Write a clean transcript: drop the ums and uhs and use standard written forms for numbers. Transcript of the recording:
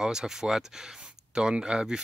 Außerfahrt. Dann wie